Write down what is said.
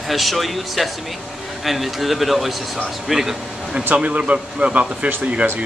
Has shoyu, sesame, and a little bit of oyster sauce. Really good. And tell me a little bit about the fish that you guys are